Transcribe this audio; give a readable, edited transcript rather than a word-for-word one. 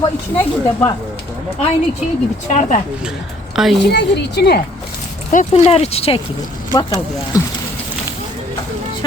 İçine gir de bak. Aynı şey gibi çardak. Ay. İçine gir içine. Hep bunları çiçek gibi. Bak ya.